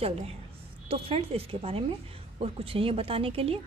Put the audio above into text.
चल रहे हैं। तो फ्रेंड्स, इसके बारे में और कुछ नहीं है बताने के लिए।